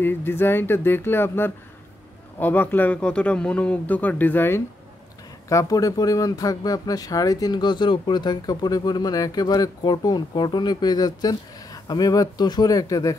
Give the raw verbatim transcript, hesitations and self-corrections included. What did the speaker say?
ডিজাইনটা দেখলে আপনার অবাক লাগে কতটা মনোমুগ্ধকর ডিজাইন। কাপড়ের পরিমাণ থাকবে আপনার সাড়ে তিন গজের উপরে থাকে কাপড়ের পরিমাণ, একেবারে কটন, কটনে পেয়ে যাচ্ছেন। আমি এবার তোষরে একটা দেখ।